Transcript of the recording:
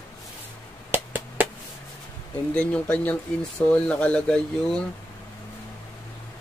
And then yung kanyang insole, nakalagay yung